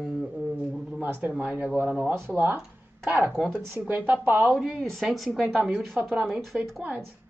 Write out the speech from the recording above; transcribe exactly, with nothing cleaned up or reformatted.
um grupo do Mastermind agora nosso lá. Cara, conta de cinquenta pau, de cento e cinquenta mil de faturamento feito com ads.